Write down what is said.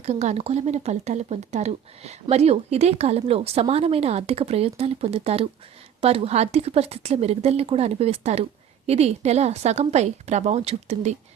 అనుకూలమైన ఫలితాలు పొందుతారు మరియు ఇదే కాలంలో సమానమైన ఆర్థిక ప్రయోజనాలు పొందుతారు. వారు ఆర్థిక పరిస్థితుల మెరుగుదలని కూడా అనుభవిస్తారు. ఇది నెల సగంపై ప్రభావం చూపుతుంది.